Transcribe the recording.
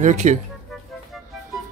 Ё ки.